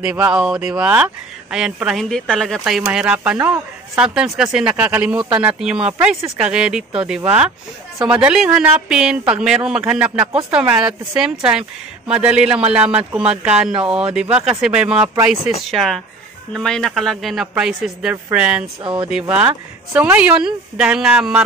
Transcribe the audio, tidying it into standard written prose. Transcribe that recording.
Di ba? Oh, di ba? Ayan, para hindi talaga tayo mahirapan, no? Sometimes kasi nakakalimutan natin yung mga prices kagaya dito, di ba? So, madaling hanapin pag merong maghanap na customer, at the same time, madali lang malaman kung magkano, oh, di ba? Kasi may mga prices siya na may nakalagay na prices, dear friends, oh, di ba? So, ngayon, dahil nga